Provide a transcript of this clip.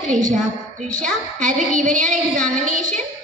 Trisha. Trisha, have you given your examination?